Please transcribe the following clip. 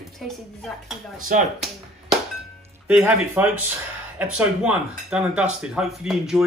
Tastes exactly like So, there you have it, folks. Episode 1, done and dusted. Hopefully you enjoyed.